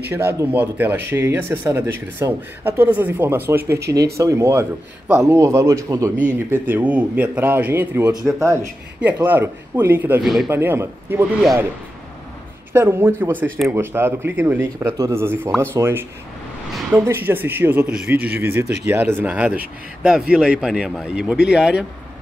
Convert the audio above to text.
Tirar do modo tela cheia e acessar na descrição a todas as informações pertinentes ao imóvel, valor, valor de condomínio, IPTU, metragem, entre outros detalhes, e é claro, o link da Vila Ipanema Imobiliária. Espero muito que vocês tenham gostado, cliquem no link para todas as informações. Não deixe de assistir aos outros vídeos de visitas guiadas e narradas da Vila Ipanema Imobiliária.